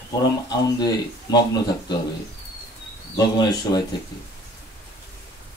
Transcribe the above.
পরম আনন্দে মগ্ন থাকতে হবে ভগবানের সবাই থেকে।